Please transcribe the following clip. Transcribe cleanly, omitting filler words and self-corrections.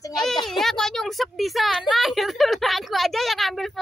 Iya, kok nyungsep di sana gitu. Aku aja yang ngambil.